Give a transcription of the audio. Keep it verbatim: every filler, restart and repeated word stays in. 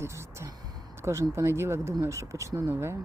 Життя. Кожен понеділок думаю, що почну нове.